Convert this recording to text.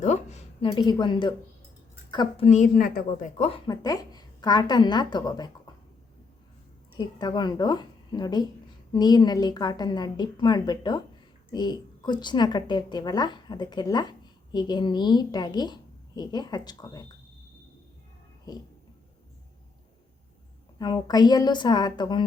ನೋಡಿ, ಹೀಗೊಂದು ಕಪ್ ನೀರನ್ನ ತಗೋಬೇಕು ಮತ್ತು ಕಾಟನ್ನ ತಗೋಬೇಕು. ಹೀಗೆ ತಗೊಂಡು ನೋಡಿ, ನೀರಿನಲ್ಲಿ ಕಾಟನ್ನ ಡಿಪ್ ಮಾಡಿಬಿಟ್ಟು ಈ ಕುಚ್ಚನ್ನ ಕಟ್ಟಿರ್ತೀವಲ್ಲ, ಅದಕ್ಕೆಲ್ಲ ಹೀಗೆ ನೀಟಾಗಿ ಹೀಗೆ ಹಚ್ಕೋಬೇಕು. ಹೀಗೆ ನಾವು ಕೈಯಲ್ಲೂ ಸಹ ತಗೊಂಡು.